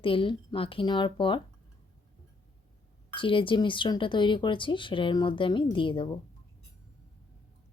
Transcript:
তেল মাখিয়ে নেওয়ার পর চিড়ের যে মিশ্রণটা তৈরি করেছি সেটার মধ্যে আমি দিয়ে দেবো।